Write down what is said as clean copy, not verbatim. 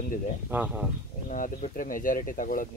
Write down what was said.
ಬಂದಿದೆ. ಹಾಂ ಹಾಂ. ಇನ್ನು ಅದು ಬಿಟ್ಟರೆ ಮೆಜಾರಿಟಿ ತಗೊಳ್ಳೋದು.